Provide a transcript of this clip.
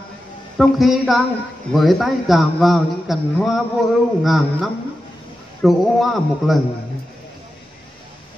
Trong khi đang với tay chạm vào những cành hoa vô ưu ngàn năm trổ hoa một lần.